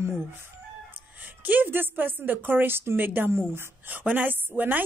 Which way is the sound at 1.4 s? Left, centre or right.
Right.